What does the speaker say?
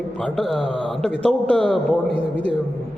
అంటే without bound ఇది.